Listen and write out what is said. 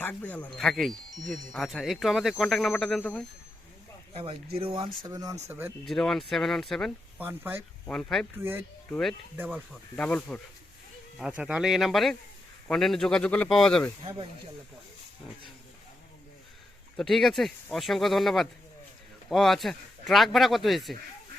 থাকবে আল্লাহর। থাকেই। জি। আচ্ছা, একটু আমাদের কন্ট্যাক্ট নাম্বারটা দেন তো ভাই। হ্যাঁ ভাই, 01717। 01717। 15। 15। 28। 28। 44। 44। আচ্ছা, তাহলে এই নাম্বারে কন্টিনিউ যোগাযোগ করলে পাওয়া যাবে। হ্যাঁ ভাই, ইনশাআল্লাহ পাওয়া যাবে। তো ঠিক আছে, অসংখ্য ধন্যবাদ। ও আচ্ছা, ট্রাক ভাড়া কত হয়েছে?